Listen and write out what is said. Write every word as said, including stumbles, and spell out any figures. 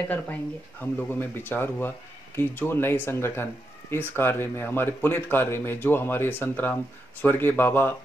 कर पाएंगे। हम लोगों में विचार हुआ कि जो नए संगठन इस कार्य में, हमारे पुनीत कार्य में, जो हमारे संत राम स्वर्गीय बाबा।